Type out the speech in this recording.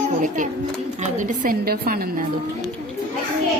സ്കൂളിലേക്ക്. അതിന്റെ send off ആണെന്ന് അത്.